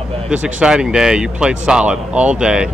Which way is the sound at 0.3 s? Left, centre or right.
Centre.